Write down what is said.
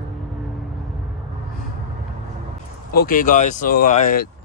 Okay guys, so I